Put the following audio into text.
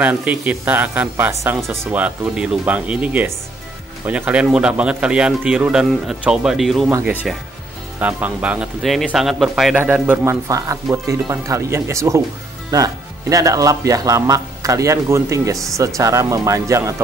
Nanti kita akan pasang sesuatu di lubang ini guys. Pokoknya kalian mudah banget kalian tiru dan coba di rumah guys ya. Gampang banget. Tentunya ini sangat berfaedah dan bermanfaat buat kehidupan kalian guys. Wow. Nah, ini ada lap ya, lamak. Kalian gunting guys secara memanjang atau